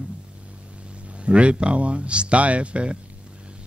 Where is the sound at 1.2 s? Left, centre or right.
Right.